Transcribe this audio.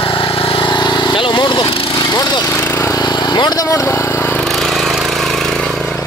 चलो मोड़ दो, मोड़ दो, मोड़ दो, मोड़ दो।